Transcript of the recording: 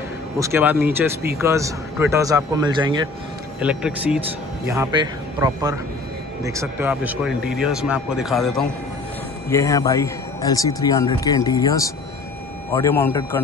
उसके बाद नीचे स्पीकर्स, ट्विटर्स आपको मिल जाएंगे, इलेक्ट्रिक सीट्स यहाँ पे प्रॉपर देख सकते हो आप इसको। इंटीरियर्स मैं आपको दिखा देता हूँ। ये हैं भाई LC 300 के interiors, audio mounted.